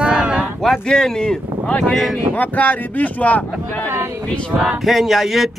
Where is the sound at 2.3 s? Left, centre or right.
Left.